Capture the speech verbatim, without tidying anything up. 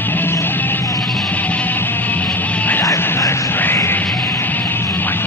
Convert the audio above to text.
My life is not a strange. My